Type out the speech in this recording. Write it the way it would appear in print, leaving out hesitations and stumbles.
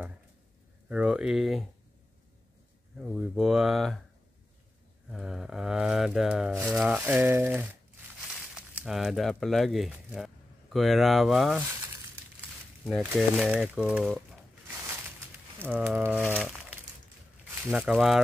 Roi, wiboa, ada rae, ada apa lagi? Kue rawa, neke ne'e ku nakawara.